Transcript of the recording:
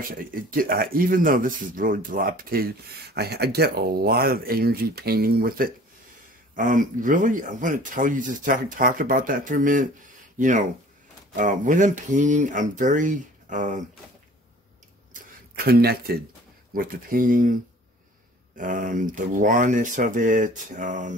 Even though this is really dilapidated, I get a lot of energy painting with it. Really, I want to tell you, just talk about that for a minute. You know, when I'm painting, I'm very connected with the painting, the rawness of it.